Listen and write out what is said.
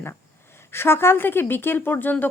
না। সকাল থেকে বিকেল পর্যন্ত।